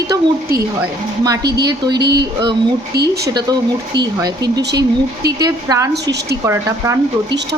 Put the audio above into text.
তো মূর্তিই হয়, মাটি দিয়ে তৈরি মূর্তি সেটা তো মূর্তিই হয়, কিন্তু সেই মূর্তিতে প্রাণ সৃষ্টি করাটা, প্রাণ প্রতিষ্ঠা।